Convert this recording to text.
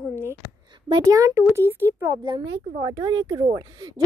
घूमने। बट यहाँ टू चीज़ की प्रॉब्लम है, एक वाटर एक रोड। जो।